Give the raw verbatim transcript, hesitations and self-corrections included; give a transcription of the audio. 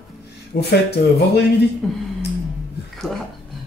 Au fait, euh, vendredi midi. Quoi?